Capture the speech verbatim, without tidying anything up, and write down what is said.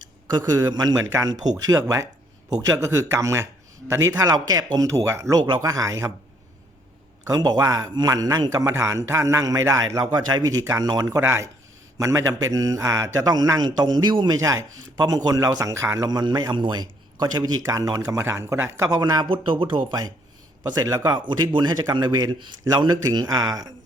ก็คือมันเหมือนการผูกเชือกไว้ ผูกเชือกก็คือกรรมไงตอนนี้ถ้าเราแก้ปมถูกอะโรคเราก็หายครับ เขาบอกว่าหมั่นนั่งกรรมฐานถ้านั่งไม่ได้ เราก็ใช้วิธีการนอนก็ได้ มันไม่จำเป็นอ่าจะต้องนั่งตรงดิ้วไม่ใช่ เพราะบางคนเราสังขารเรามันไม่อำนวย ก็ใช้วิธีการนอนกรรมฐานก็ได้ ก็ภาวนาพุทโธพุทโธไปพอเสร็จแล้วก็อุทิศบุญให้เจ้ากรรมนายเวรเรานึกถึงอ่า